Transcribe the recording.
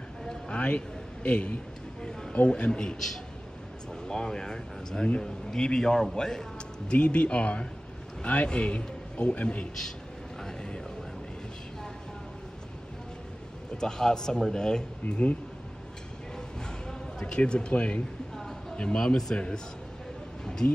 I A O M H. It's a long ass acronym. DBR what? D B R I A O M H. IAOMH. It's a hot summer day. Mm-hmm. The kids are playing. Your mama says, D.